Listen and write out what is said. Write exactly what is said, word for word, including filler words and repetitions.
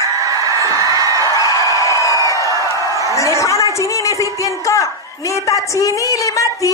Ne phana chini ne si tin ka ne ta chini lima.